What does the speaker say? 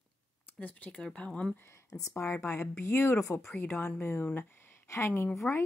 This particular poem inspired by a beautiful pre-dawn moon hanging right